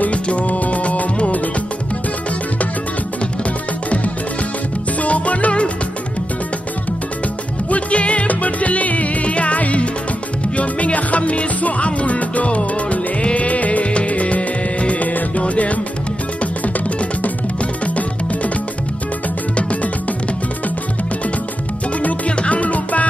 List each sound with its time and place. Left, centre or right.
0.0 s music: left
5.0 s music: left
7.7 s music: left
17.8 s music: left
19.5 s music: left
22.4 s music: left